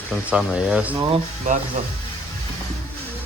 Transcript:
Kręcane jest. No, bardzo.